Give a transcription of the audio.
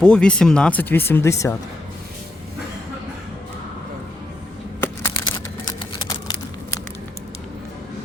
По 18,80.